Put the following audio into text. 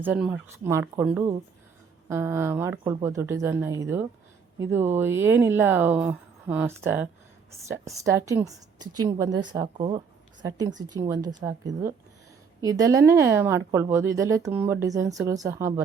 Design ಮಾಡಿಕೊಂಡು ಮಾಡ್ಕೊಳ್ಬೋದು ಡಿಸೈನ್ನ. ಇದು ಏನಿಲ್ಲ, ಸ್ಟಾರ್ಟಿಂಗ್ ಸ್ಟಿಚಿಂಗ್ ಬಂದರೆ ಸಾಕು, ಸ್ಟಾರ್ಟಿಂಗ್ ಸ್ಟಿಚಿಂಗ್ ಬಂದರೆ ಸಾಕು. ಇದೆಲ್ಲನೇ ಮಾಡ್ಕೊಳ್ಬೋದು. ಇದರಲ್ಲೇ ತುಂಬ ಡಿಸೈನ್ಸ್ಗಳು ಸಹ.